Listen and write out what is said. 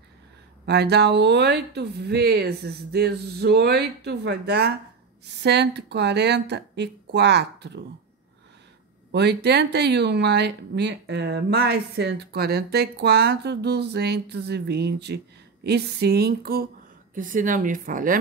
Vai dar 8 vezes 18, vai dar 144. 81 mais 144, 225, que se não me falha a